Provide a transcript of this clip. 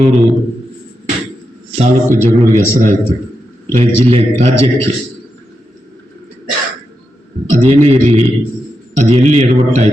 ಜಗಳೂರು ತಾಲೂಕು ಜಗಳೂರಿಗೆ ಹೆಸರಾಯಿತು, ಜಿಲ್ಲೆ, ರಾಜ್ಯಕ್ಕೆ. ಅದೇನೇ ಇರಲಿ, ಅದು ಎಲ್ಲಿ ಎಡವಟ್ಟಾಯಿತು.